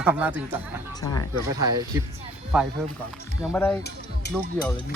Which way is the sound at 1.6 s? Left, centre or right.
Centre.